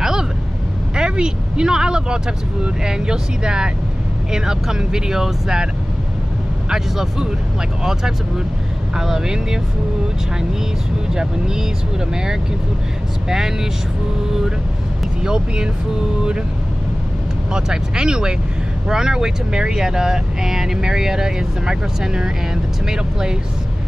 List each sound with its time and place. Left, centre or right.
0.0 s vehicle: centre
0.9 s speech: centre
6.7 s speech: centre
11.1 s speech: centre
15.2 s speech: centre
17.5 s speech: centre